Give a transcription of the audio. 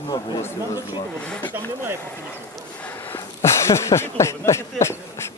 Много, если у вас два. Там немає просто нічого. Зачитували, на те.